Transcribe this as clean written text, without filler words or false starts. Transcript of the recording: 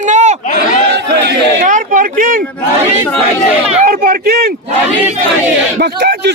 Car parking, car parking, भक्तांची.